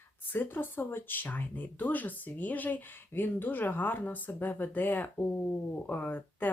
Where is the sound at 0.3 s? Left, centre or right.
Left.